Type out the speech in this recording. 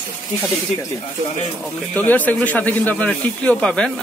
ওকে, তো ভিউয়ার্স এগুলোর সাথে কিন্তু আপনারা টিকলিও পাবেন।